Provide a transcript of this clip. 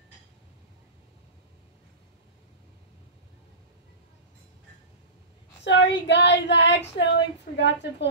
Sorry guys, I accidentally forgot to pull